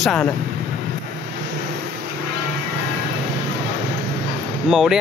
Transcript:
Sàn ạ. Màu đen.